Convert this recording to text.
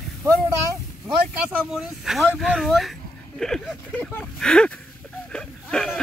বড়টা হয় কাঁচা মরিচ হয় বড় হয়।